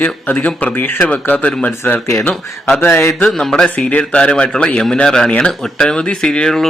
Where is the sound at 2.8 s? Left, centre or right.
Left.